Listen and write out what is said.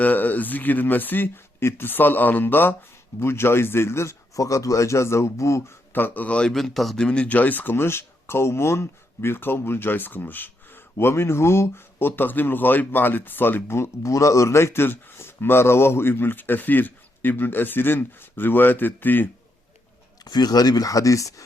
Zikredilmesi ittisal anında bu caiz değildir. Fakat ve ecazehu bu gaibin takdimini caiz kılmış. Kavmun bir kavm bunu caiz kılmış. Ve minhu o takdimul gaib ma'al ittisali buna örnektir. Ma ravahu İbnül Esir, İbnül Esir'in rivayet ettiği fi garibil hadis.